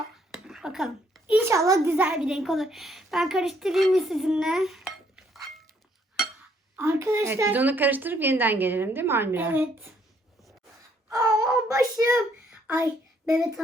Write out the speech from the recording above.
Bakalım. İnşallah güzel bir renk olur. Ben karıştırayım mı sizinle? Arkadaşlar. Evet, biz onu karıştırıp yeniden gelelim, değil mi Almira? Evet. Aa, başım. Ay Mehmet.